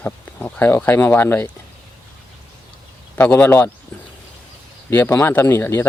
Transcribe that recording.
ครับ เอาไข่มาหว่านไว้ ปรากฏว่ารอด เหลือประมาณส่ำนี้แหละ เหลือ